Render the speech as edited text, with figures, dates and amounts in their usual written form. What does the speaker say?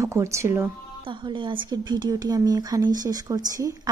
করছিল। তাহলে আজকের ভিডিওটি আমি এখানেই শেষ করছি।